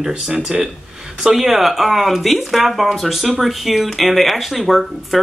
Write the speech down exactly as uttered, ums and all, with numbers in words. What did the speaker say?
Scented. So yeah, um, these bath bombs are super cute and they actually work very